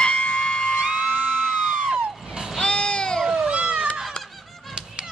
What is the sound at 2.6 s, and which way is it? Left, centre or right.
Music, left.